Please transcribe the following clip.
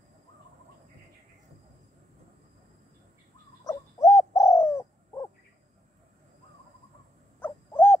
(no speech)